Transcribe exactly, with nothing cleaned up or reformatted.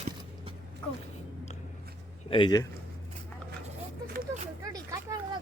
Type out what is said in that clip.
এই যে।